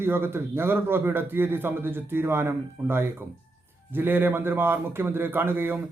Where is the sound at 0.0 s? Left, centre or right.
Right.